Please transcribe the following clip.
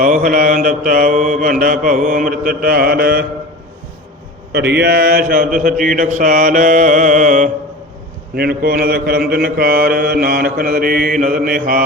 ہلاں دپتاؤ بھانڈا بھؤ امرت ڈھال۔ گھڑیے شبد سچی ٹکسال۔ جن کو ندر کرن تن کار، نانک ندری ندر نہال۔